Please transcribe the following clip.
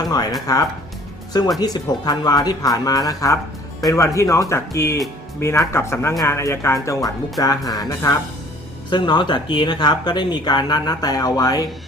หน่อยนะครับ ซึ่งวันที่ 16 ธันวาที่ผ่านมานะครับ เป็นวันที่น้องจักรีมีนัดกับสำนักงานอัยการจังหวัดมุกดาหารนะครับ ซึ่งน้องจักรีนะครับก็ได้มีการนัดน้าแต่เอาไว้